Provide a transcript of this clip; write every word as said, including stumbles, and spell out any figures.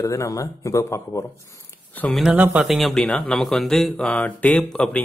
நம்ம இப்போ பார்க்க போகிறோம். ஸோ முன்னெல்லாம் பார்த்தீங்க அப்படின்னா நமக்கு வந்து டேப் அப்படி.